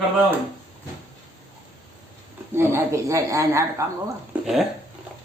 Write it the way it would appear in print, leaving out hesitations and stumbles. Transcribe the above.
കിടന്നാ മതി. പിന്നെ ഞാൻ എടുക്കാൻ പോവാ. ഏ?